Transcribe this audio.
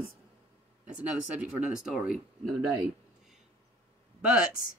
That's another subject for another story, another day. But